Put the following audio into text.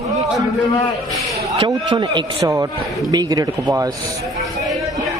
1461, B grade કપાસ.